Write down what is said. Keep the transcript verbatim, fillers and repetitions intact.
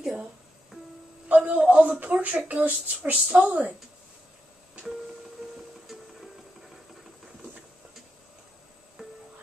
Go. Oh no, all the portrait ghosts were stolen.